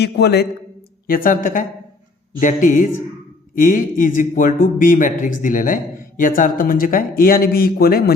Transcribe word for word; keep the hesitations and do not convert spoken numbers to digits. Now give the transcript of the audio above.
Equal आहेत. याचा अर्थ काय? That is, A is equal to B matrix दिलेला आहे. याचा अर्थ म्हणजे काय? ए आणि बी इक्वल आहे.